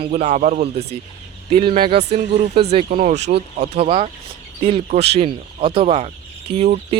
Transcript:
নামগুলো আবার বলতেছি, তিল ম্যাগাজিন গ্রুপে যে কোনো ওষুধ অথবা তিলকোসিন অথবা কিউটি।